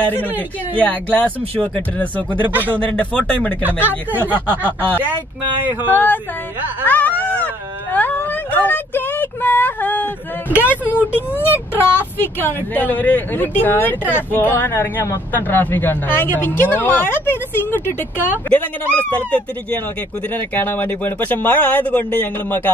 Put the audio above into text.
കാര്യങ്ങളൊക്കെ ഗ്ലാസും ഷൂ ഒക്കെ ഇട്ടിട്ടുണ്ട്. സോ കുതിരപ്പുറത്ത് ഒന്ന് രണ്ട് ഫോട്ടോയും എടുക്കണം എനിക്ക്. Take my horse. I'm gonna take my horse. Guys, മുടിഞ്ഞ ട്രാഫിക് ആണ് ട്ടോ. ഒരു മുടിഞ്ഞ കാര്യത്തിന് ട്രാഫിക്. പോകാൻ ഇറങ്ങിയാൽ മൊത്തം ട്രാഫിക് ആണ്. എനിക്കൊന്ന് മഴ പെയ്ത് സീൻ കിട്ടിട്ടക്ക. ഇതങ്ങനെ നമ്മൾ സ്ഥലത്ത് എത്തിയിരിക്കുകയാണ്. ഓക്കെ, കുതിരനെ കാണാൻ വേണ്ടി പോവാണ്. പക്ഷെ മഴ ആയതുകൊണ്ട് ഞങ്ങൾ.